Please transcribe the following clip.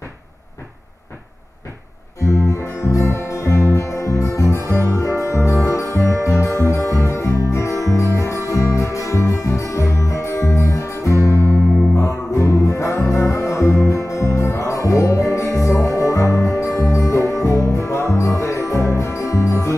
遥かなる青い空、どこまでも。